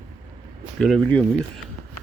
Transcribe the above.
Görebiliyor muyuz?